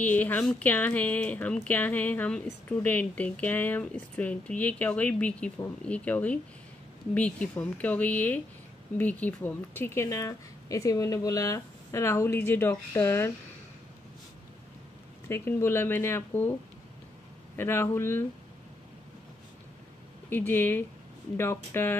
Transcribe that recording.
ये हम क्या हैं, हम क्या हैं, हम स्टूडेंट हैं। क्या हैं हम? स्टूडेंट। तो ये क्या हो गई? बी की फॉर्म। ये क्या हो गई? बी की फॉर्म। क्या हो गई ये? बी की फॉर्म, ठीक है ना। ऐसे मैंने बोला Rahul is a doctor. Second बोला मैंने आपको Rahul is a doctor.